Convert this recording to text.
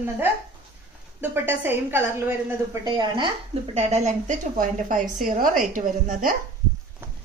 Dupatta same കളറിൽ വരുന്ന ദുപ്പട്ടയാണ്. ദുപ്പട്ടയുടെ ലെങ്ത് 2.50, റേറ്റ് വരുന്നത്.